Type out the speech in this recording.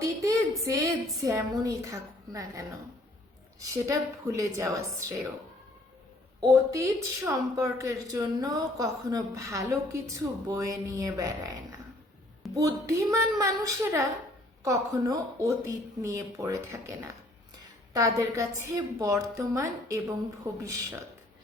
অতীতে যে যেমনই থাকুক না কেন, সেটা ভুলে যাওয়া শ্রেয়। অতীত সম্পর্কের জন্য কখনো ভালো কিছু বয়ে নিয়ে বেড়ায় না। বুদ্ধিমান মানুষেরা কখনো অতীত নিয়ে পড়ে থাকে না, তাদের কাছে বর্তমান এবং ভবিষ্যৎ।